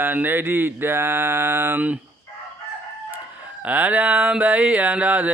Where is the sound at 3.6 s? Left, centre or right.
Right.